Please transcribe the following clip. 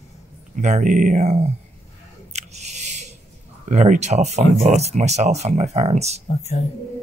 Very, very tough on both myself and my parents. Okay.